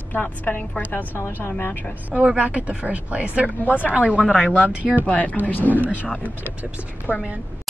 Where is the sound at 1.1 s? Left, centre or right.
Left.